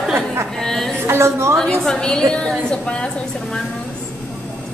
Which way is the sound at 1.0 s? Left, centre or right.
Right.